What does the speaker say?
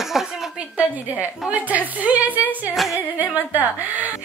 帽子もぴったりで、もえちゃん水泳選手なんですね。また。